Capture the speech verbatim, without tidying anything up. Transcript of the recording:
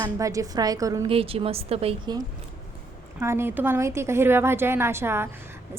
छान भाजी फ्राय करून घ्यायची मस्तपैकी. आणि तुम्हाला माहिती आहे का, हिरव्या भाज्या आहे ना अशा.